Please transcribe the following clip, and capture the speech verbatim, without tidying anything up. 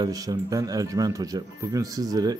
Kardeşlerim, ben Ercüment Hoca. Bugün sizlere